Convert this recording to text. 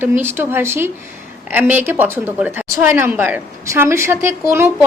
মিষ্টভাষী মেয়েকে পছন্দ করে থাকে। 6 নাম্বার, স্বামীর সাথে কোনো